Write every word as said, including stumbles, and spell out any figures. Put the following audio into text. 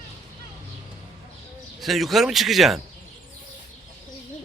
Sen yukarı mı çıkacaksın?